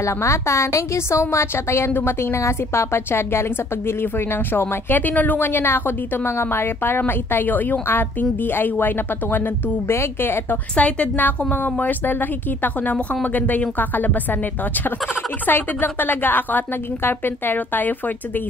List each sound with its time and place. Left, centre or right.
0.0 s a woman's voice: left
9.8 s a woman's voice: left
10.8 s a woman's voice: left
15.4 s a woman's voice: left